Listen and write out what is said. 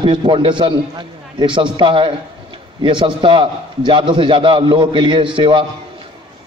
Peace foundation एक संस्था है। ये संस्था ज़्यादा से ज़्यादा लोगों के लिए सेवा।